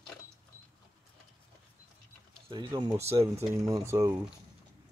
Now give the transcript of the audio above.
So he's almost 17 months old.